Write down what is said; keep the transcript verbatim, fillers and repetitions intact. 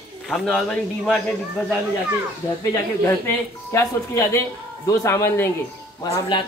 हम normally D mart में, big बाजार में जाके, घर पे जाके, घर पे क्या सोच के जाते, दो सामान लेंगे और हम लाते।